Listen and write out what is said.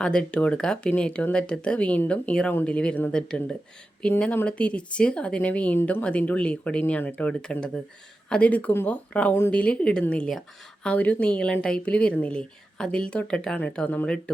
അതിട്ട് കൊടുക്കുക. പിന്നെ ഏറ്റവും തെറ്റത്ത് വീണ്ടും ഈ റൗണ്ടിൽ വരുന്നത് ഇട്ടിട്ടുണ്ട്. പിന്നെ നമ്മൾ തിരിച്ച് അതിനെ വീണ്ടും അതിന്റെ ഉള്ളിൽ കൂടി തന്നെയാണ് കേട്ടോ എടുക്കേണ്ടത്. അതെടുക്കുമ്പോൾ റൗണ്ടിൽ ഇടുന്നില്ല, ആ ഒരു നീളം ടൈപ്പിൽ വരുന്നില്ലേ, അതിൽ തൊട്ടിട്ടാണ് കേട്ടോ നമ്മൾ ഇട്ട്.